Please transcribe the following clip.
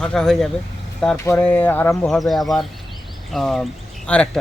ফাঁকা হয়ে যাবে, তারপরে আরম্ভ হবে আবার আর একটা।